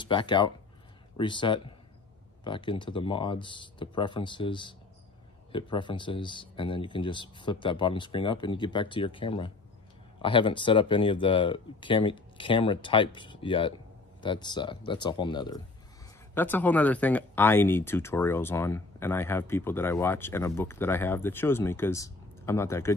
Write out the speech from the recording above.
Back out, reset, back into the mods, the preferences, hit preferences, and then you can just flip that bottom screen up and you get back to your camera. I haven't set up any of the camera types yet. That's a whole nother thing I need tutorials on, and I have people that I watch and a book that I have that shows me, because I'm not that good.